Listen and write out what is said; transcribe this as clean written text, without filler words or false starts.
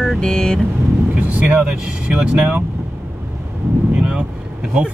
Did. Because you see how that she looks now? You know? And hopefully.